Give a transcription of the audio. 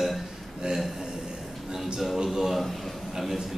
And although I met him.